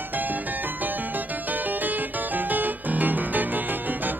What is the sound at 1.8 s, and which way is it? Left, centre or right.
Music, right.